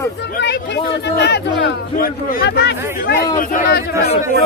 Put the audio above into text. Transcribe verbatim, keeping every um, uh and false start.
Is a rapist and a murderer. Hamas is a rapist and a murderer.